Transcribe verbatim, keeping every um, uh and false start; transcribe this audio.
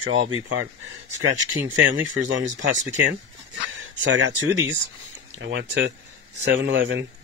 You all be part of Scratch King family for as long as you possibly can. So I got two of these. I went to seven eleven.